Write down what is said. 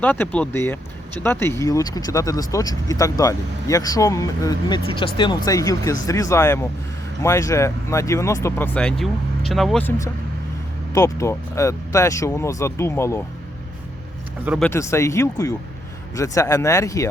Дати плоди, чи дати гілочку, чи дати листочок і так далі. Якщо ми цю частину цієї гілки зрізаємо майже на 90% чи на 80%, тобто те, що воно задумало зробити з цією гілкою, вже ця енергія.